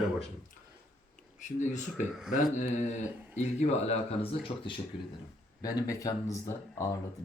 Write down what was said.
Başladım. Şimdi Yusuf Bey, ben ilgi ve alakanıza çok teşekkür ederim. Beni mekanınızda ağırladınız.